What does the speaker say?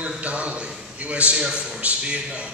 Donnelly, U.S. Air Force, Vietnam.